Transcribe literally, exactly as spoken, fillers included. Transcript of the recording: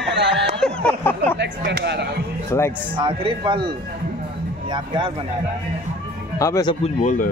Flex कर रहा हूँ। फ्लेक्स। आखिरी पल यादगार बना रहा है। हाँ मैं सब कुछ बोल रहे।